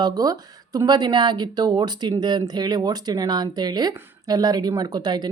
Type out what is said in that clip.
ಹಾಗೂ ತುಂಬ ದಿನ ಆಗಿತ್ತು ಓಟ್ಸ್ ತಿಂದೆ ಅಂತ ಹೇಳಿ, ಓಟ್ಸ್ ತಿನ್ನೋಣ ಅಂತೇಳಿ ಎಲ್ಲ ರೆಡಿ ಮಾಡ್ಕೋತಾ ಇದ್ದೀನಿ.